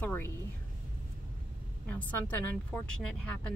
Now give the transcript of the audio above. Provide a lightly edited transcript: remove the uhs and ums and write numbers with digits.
3. Now something unfortunate happened.